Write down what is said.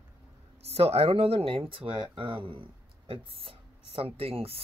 So I don't know the name to it. It's something.